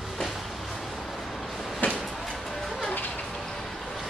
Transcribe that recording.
Come on.